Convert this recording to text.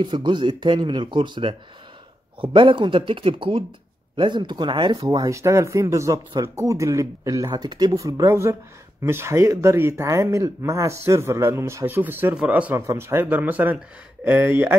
في الجزء الثاني من الكورس ده. خد بالك وانت بتكتب كود لازم تكون عارف هو هيشتغل فين بالظبط، فالكود اللي هتكتبه في ال browser مش هيقدر يتعامل مع ال server لأنه مش هيشوف ال server أصلا، فمش هيقدر مثلا.